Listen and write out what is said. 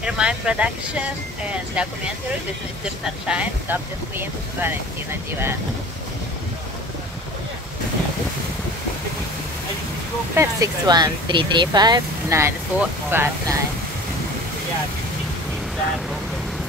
Remind production and documentary with Mr. Sunshine, Captain Queen, Valentina Diva. 561-335-9459. Yeah, you keep that open.